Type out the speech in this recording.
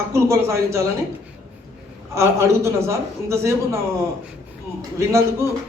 హక్కులు కొనసాగించాలని అడుగుతున్నా సార్. ఇంతసేపు నా విన్నందుకు.